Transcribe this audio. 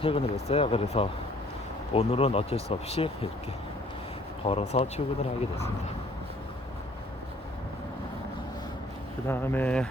퇴근을 했어요. 그래서 오늘은 어쩔 수 없이 이렇게 걸어서 출근을 하게 됐습니다. 그 다음에